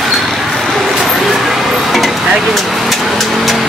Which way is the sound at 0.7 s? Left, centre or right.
Centre.